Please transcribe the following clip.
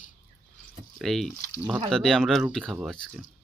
এই ভর্তা দিয়ে আমরা রুটি খাবো আজকে।